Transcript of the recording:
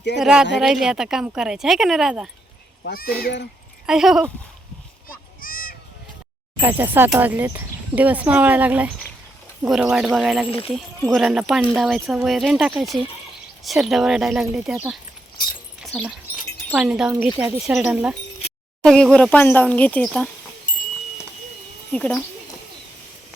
राधा राहिली आता काम करायची आहे का ना राधा? 5 तरी द्या ना. अयो, सकाळच्या 7 वाजलेत, दिवस मावळायला लागलाय. गुरं वाट बघायला लागली ती. गुरांना पाणी दावायचं, वैरण टाकायची. शरडा वरडायला लागली ती आता. चला, पाणी दावून घेते आधी शरडांना. सगळी गुरं पाणी दावून घेते आता इकडं.